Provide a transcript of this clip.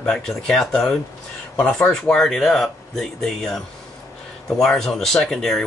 Back to the cathode. When I first wired it up, the wires on the secondary